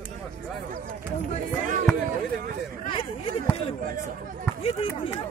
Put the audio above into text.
Idi, Filipe. Idi, idi.